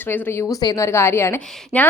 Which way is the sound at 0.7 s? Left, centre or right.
Left.